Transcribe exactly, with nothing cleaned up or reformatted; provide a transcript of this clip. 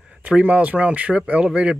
Three miles round trip, elevated.